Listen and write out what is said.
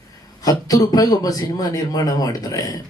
10 ರೂಪಾಯಿಗೆ ಒಬ್ಬ ಸಿನಿಮಾ ನಿರ್ಮಾಣ ಮಾಡಿದ್ರೆ.